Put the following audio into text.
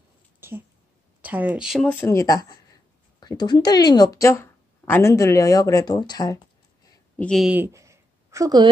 이렇게 잘 심었습니다. 그래도 흔들림이 없죠? 안 흔들려요. 그래도 잘. 이게 흙을.